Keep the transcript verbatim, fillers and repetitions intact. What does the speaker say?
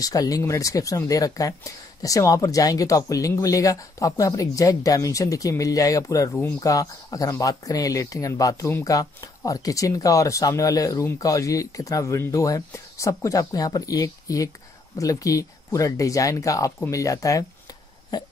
जिसका लिंक मैंने डिस्क्रिप्शन में दे रखा है। जैसे वहां पर जाएंगे तो आपको लिंक मिलेगा, तो आपको यहाँ पर एग्जैक्ट डायमेंशन देखिए मिल जाएगा पूरा रूम का। अगर हम बात करें latrine and bathroom का और किचन का और सामने वाले रूम का, और ये कितना विंडो है, सब कुछ आपको यहाँ पर एक एक मतलब कि पूरा डिजाइन का आपको मिल जाता है।